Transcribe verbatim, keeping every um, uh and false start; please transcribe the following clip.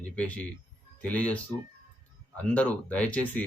చెప్పేసి తెలియజేస్తూ, అందరూ దయచేసి.